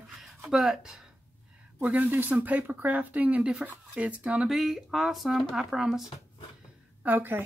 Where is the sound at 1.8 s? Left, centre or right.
Right.